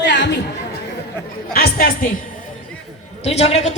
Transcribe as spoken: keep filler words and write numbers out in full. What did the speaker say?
আমি আস্তে আস্তে, তুই ঝগড়া করতে।